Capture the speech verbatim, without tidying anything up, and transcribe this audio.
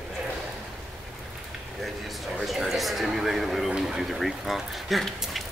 The idea is to always try to stimulate a little when you do the recall. Here.